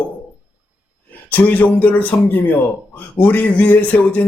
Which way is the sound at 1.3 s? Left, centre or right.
Left.